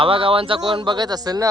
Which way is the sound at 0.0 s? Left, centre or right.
Centre.